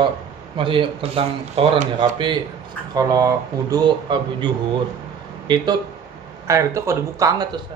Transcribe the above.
Masih tentang toren ya, tapi kalau wudhu habis zuhur itu air itu kalau dibuka nggak terus?